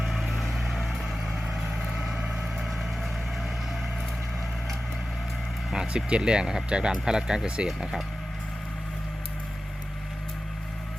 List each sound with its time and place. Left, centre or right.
0.1 s vehicle: centre
5.7 s speech: centre